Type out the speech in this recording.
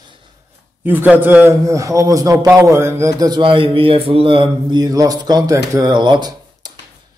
You've got almost no power, and that's why we lost contact a lot.